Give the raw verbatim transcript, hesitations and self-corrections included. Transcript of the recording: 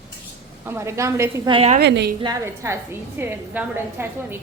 અમારે ગામડેથી ભાઈ આવે ને એ લાવે છાશ, એ છે ગામડાની છાશ હોય ને.